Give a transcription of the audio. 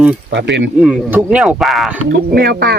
ปลาเป็น ทุกแนวปลา ทุกแนวปลา